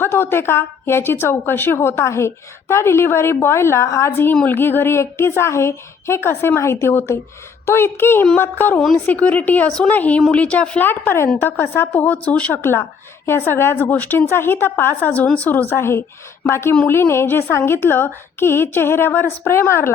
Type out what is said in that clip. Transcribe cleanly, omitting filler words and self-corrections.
होते का, याची चौकशी होत आहे. त्या डिलिव्हरी बॉयला आज ही मुलगी घरी एकटीच आहे हे कसे माहिती होते? तो इतकी हिंमत करून सिक्युरिटी असूनही मुलीच्या फ्लॅटपर्यंत कसा पोहोचू शकला? या सगळ्याच गोष्टींचाही तपास अजून सुरूच आहे. बाकी मुलीने जे सांगितलं की चेहऱ्यावर स्प्रे मारला.